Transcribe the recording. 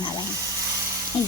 Narayan.